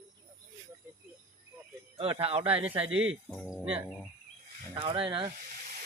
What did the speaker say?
เออถ้าเอาได้นิสัยดี โอ้ เนี่ย ถ้าเอาได้นะ